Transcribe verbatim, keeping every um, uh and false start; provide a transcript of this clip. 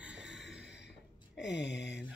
And